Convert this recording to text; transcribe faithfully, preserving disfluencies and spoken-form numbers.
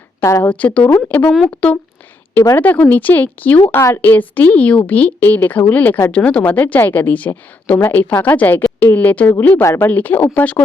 তারা হচ্ছে তরুণ এবং মুক্ত। এবারে দেখো, নিচে Q R S T U V এই লেখাগুলি লেখার জন্য তোমাদের জায়গা দিয়েছে। তোমরা এই ফাঁকা জায়গায় এই লেটারগুলি বারবার লিখে অভ্যাস।